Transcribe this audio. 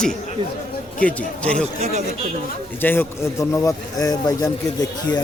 KG. যাই হোক, ধন্যবাদ ভাইজানকে দেখিয়ে।